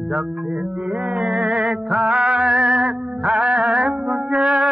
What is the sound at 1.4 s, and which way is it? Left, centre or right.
Music, right.